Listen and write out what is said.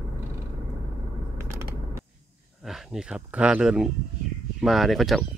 นี่ครับถ้าเดิน มาเนี่ยก็จะ